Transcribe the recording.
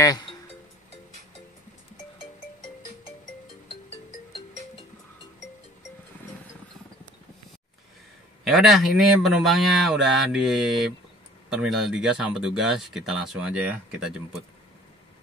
Ya udah, ini penumpangnya udah di Terminal 3 sama petugas. Kita langsung aja ya, kita jemput.